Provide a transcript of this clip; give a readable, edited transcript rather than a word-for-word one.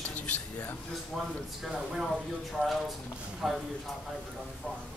Did you say yeah? Just one that's going to win all the yield trials and probably be your top hybrid on your farm.